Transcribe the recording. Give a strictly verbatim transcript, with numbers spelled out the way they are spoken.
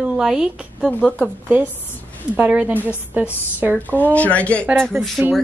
I like the look of this better than just the circle. Should I get but at the same